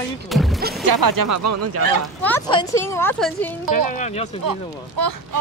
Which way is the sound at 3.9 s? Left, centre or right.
Centre.